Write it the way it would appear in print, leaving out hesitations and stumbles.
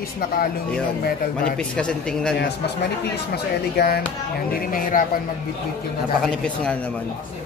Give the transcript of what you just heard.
Naka-aluminum metal body. Manipis kasi tingnan. Yes, mas manipis, mas elegant. Yan, hindi rin mahirapan magbitbit yung Napakanipis nga naman.